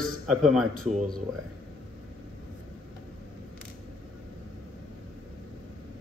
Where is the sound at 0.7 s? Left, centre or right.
Right.